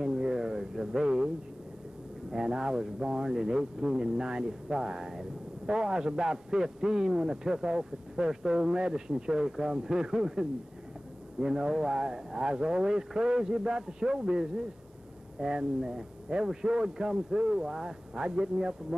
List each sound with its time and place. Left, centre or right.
0.0 s a sound: centre
1.0 s speech: centre
2.3 s a man's voice: centre